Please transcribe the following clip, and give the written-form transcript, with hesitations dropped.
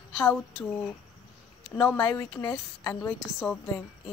How to know my weakness and way to solve them.